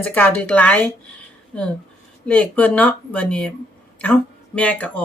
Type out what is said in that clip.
สกาวดึกหลาย เออ เลขเพิ่นเนาะบัดนี้เอ้าแม่ก็ออก